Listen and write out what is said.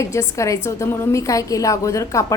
Adjust करायचं होतं, म्हणून मी काय केलं, अगोदर कापड.